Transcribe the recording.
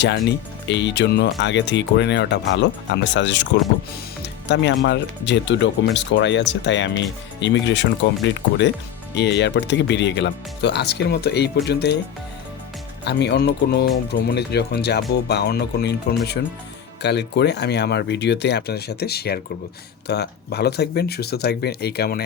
Journey, এই জন্য আগে থেকে করে নেওয়াটা ভালো, আমরা সাজেস্ট করব। তা আমি আমার যেহেতু ডকুমেন্টস করাই আছে, তাই আমি ইমিগ্রেশন কমপ্লিট করে এয়ারপোর্ট থেকে বেরিয়ে গেলাম। তো আজকের মতো এই পর্যন্তই। আমি অন্য কোনো ভ্রমণে যখন যাব বা অন্য কোনো ইনফরমেশন কালেক্ট করে আমি আমার ভিডিওতে আপনাদের সাথে শেয়ার করব। তো ভালো থাকবেন, সুস্থ থাকবেন, এই কামনায়।